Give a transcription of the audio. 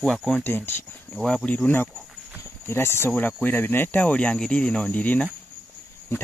Kuwa content owa buli lunaku era sisobola kwerabira, naye ettaawo lyange lirino ndirina.